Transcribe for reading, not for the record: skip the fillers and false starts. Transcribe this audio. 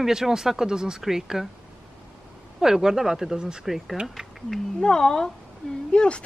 Mi piaceva un sacco Dawson's Creek. Voi lo guardavate Dawson's Creek? No? Io ero